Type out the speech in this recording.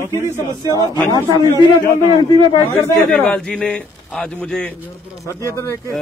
की समस्या। हाँ साहब, हिंदी में बोल रहे हैं, हिंदी में बात करते हैं। केजरीवाल जी ने आज मुझे।